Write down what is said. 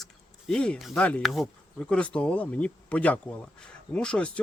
І далі його б використовувала, мені подякувала. Тому що з